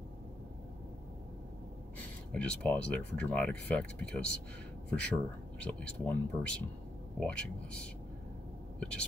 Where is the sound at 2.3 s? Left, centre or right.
Centre.